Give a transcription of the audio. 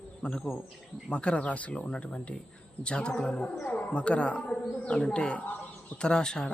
మనకు మకర రాశిలో ఉన్నటువంటి జాతకులను, మకర అనంటే ఉత్తరాషాఢ.